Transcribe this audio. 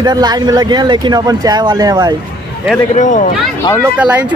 इधर लाइन में लगे हैं, लेकिन अपन चाय वाले हैं भाई। ये देख रहे हो हम लोग का लाइन।